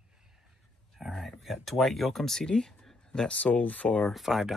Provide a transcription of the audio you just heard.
All right, we got Dwight Yoakam CD. That sold for $5.